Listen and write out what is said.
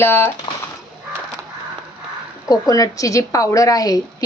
कोकोनटची जी powder आहे ती.